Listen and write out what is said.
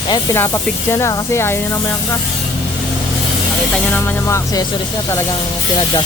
Eh, pinapapicture na kasi ayaw niya naman yung gas. Nakita nyo naman yung mga accessories niya, talagang pinadjust.